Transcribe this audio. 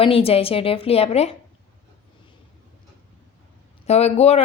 બની જાય છે ઢેફલી આપણે. હવે ગોળ.